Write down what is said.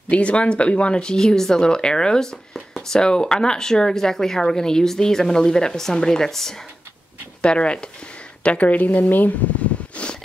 These ones, but we wanted to use the little arrows. So I'm not sure exactly how we're going to use these. I'm going to leave it up to somebody that's better at decorating than me.